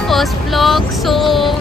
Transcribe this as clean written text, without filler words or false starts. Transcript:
First vlog, so.